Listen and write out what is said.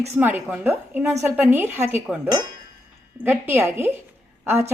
Mix ಮಾಡಿಕೊಂಡು ಇನ್ನೊಂದು ಸ್ವಲ್ಪ ನೀರು ಹಾಕಿಕೊಂಡು ಗಟ್ಟಿಯಾಗಿ ಆ.